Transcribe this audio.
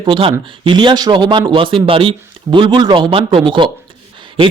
প্রধান ইলিয়াস রহমান, ওয়াসিম বারি, বুলবুল রহমান প্রমুখ।